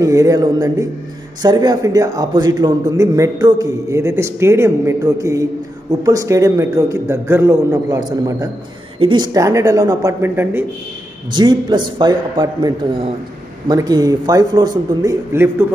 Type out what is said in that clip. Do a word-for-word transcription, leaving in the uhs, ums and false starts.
ఏరియాలో ఉందండి. Survey of India ఆపోజిట్లో ఉంటుంది. మెట్రోకి ఏదైతే స్టేడియం మెట్రోకి, ఉప్పల్ స్టేడియం మెట్రోకి దగ్గరలో ఉన్న ప్లాట్స్ అనమాట. ఇది standard alone apartment అండి. G plus five apartment, మనకి ఫైవ్ ఫ్లోర్స్ ఉంటుంది. లిఫ్ట్.